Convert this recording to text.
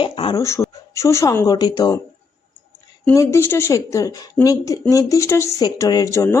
আরও সুসংগঠিত। নির্দিষ্ট সেক্টরের জন্য।